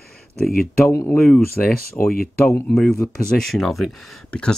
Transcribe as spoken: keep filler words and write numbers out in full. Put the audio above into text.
that you don't lose this or you don't move the position of it, because